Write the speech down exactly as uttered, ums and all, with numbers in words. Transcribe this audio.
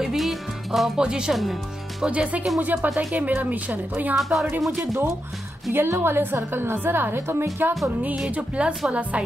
भी पोजीशन में। तो जैसे कि मुझे पता है कि मेरा मिशन है, तो यहाँ पे ऑलरेडी मुझे दो येलो वाले सर्कल नजर आ रहे हैं। तो मैं क्या करूँगी, ये जो प्लस वाला साइन।